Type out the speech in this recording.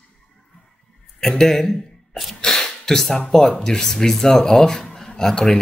And then to support this result of correlation.